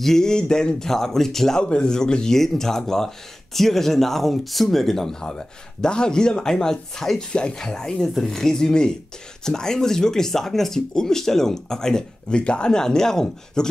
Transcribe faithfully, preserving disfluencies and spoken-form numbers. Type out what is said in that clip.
Jeden Tag, und ich glaube, dass es wirklich jeden Tag war, tierische Nahrung zu mir genommen habe. Daher wieder einmal Zeit für ein kleines Resümee. Zum einen muss ich wirklich sagen, dass die Umstellung auf eine vegane Ernährung wirklich